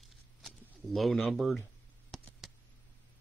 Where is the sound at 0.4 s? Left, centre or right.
Centre.